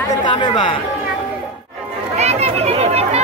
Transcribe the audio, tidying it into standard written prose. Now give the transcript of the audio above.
कामे बा।